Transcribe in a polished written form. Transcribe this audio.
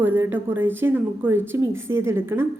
കേട്ടോ, കുറേശ്ശെ നമുക്ക് ഒഴിച്ച് മിക്സ് ചെയ്തെടുക്കണം.